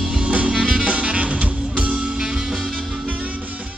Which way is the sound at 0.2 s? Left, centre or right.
Right.